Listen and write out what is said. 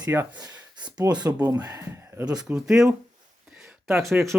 Я способом розкрутив. Так що, якщо